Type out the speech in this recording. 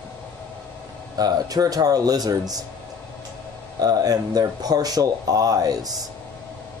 Tuatara lizards and their partial eyes.